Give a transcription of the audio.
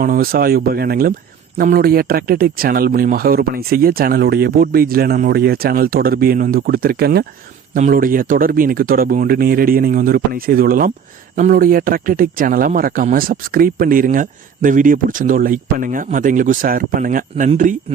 விவசாய உபகரணங்களும் நம்மளுடைய Tractor Tech channel மூலியமாக விற்பனை செய்ய சேனலுடைய போர்ட் பேஜில் நம்மளுடைய சேனல் தொடர்பு எண் வந்து கொடுத்துருக்காங்க. நம்மளுடைய தொடர்பு எண்ணுக்கு தொடர்பு கொண்டு நேரடியாக நீங்கள் வந்து விற்பனை செய்து கொள்ளலாம். நம்மளுடைய டிராக்டர்டெக் சேனலை மறக்காமல் சப்ஸ்கிரைப் பண்ணிடுங்க. இந்த வீடியோ பிடிச்சிருந்தோ லைக் பண்ணுங்கள், மற்றவங்களுக்கும் ஷேர் பண்ணுங்கள். நன்றி.